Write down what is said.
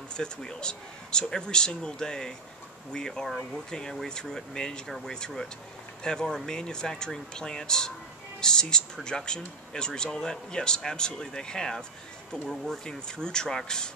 Fifth wheels. So every single day we are working our way through it, managing our way through it. Have our manufacturing plants ceased production as a result of that? Yes, absolutely they have, but we're working through trucks.